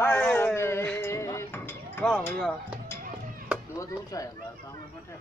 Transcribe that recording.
واہ بھائی واہ۔